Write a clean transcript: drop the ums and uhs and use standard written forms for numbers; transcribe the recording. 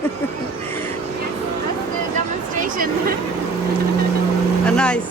That's the demonstration. Nice.